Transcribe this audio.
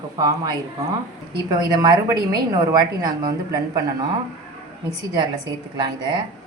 Form ஆகிருக்கும். இப்போ இதை மறுபடியுமே இன்னொரு வாட்டி நம்ம வந்து பிளெண்ட் பண்ணணும். மிக்சி ஜாரில் சேர்த்துக்கலாம் இதை.